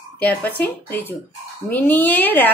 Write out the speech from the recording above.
ત્યાર પછી ત્રીજું, મિનીએ.